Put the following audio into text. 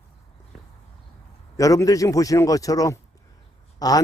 여러분들 지금 보시는 것처럼.